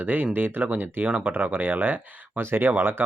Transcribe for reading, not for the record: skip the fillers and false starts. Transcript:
இந்த ஈத்துல கொஞ்சம் தீவன பற்றாக்குறையால் சரியாக வளர்க்காம.